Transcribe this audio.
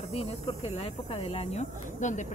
Jardines, porque es la época del año donde